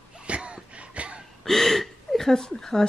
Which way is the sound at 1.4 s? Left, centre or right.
Centre.